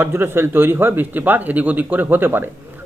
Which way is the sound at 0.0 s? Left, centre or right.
Right.